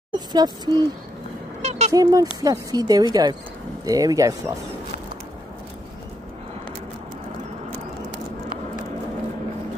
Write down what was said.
Fluffy. Come on, Fluffy. There we go. There we go, Fluff.